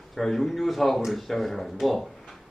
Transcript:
제가 육류 사업으로 시작을 해가지고.